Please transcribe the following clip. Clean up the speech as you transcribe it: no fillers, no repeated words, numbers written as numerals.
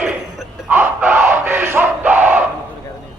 আপনারা অতি সত্বর।